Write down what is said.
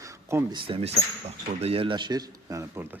Kombi sistemi isə bax burada yerləşir. Yəni burada.